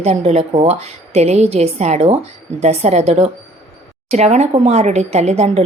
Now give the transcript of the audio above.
తల్లిదండ్రులకు తెలియజేశాడు దశరథుడు. శ్రవణకుమారుడి తల్లిదండ్రులు.